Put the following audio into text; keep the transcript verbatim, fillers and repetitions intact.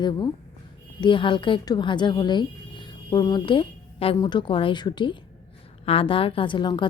দেবো। দিয়ে হালকা একটু ভাজা হলেই ওর মধ্যে এক মুঠো কড়াইশুঁটি, আদা আর কাঁচা লঙ্কা।